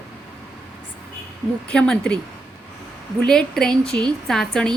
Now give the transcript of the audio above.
मुख्यमंत्री. बुलेट ट्रेनची चाचणी.